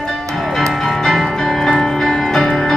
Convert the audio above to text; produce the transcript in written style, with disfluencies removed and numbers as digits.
(no speech)